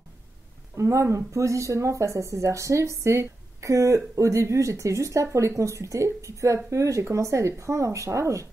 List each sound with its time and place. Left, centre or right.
0.7 s speech: right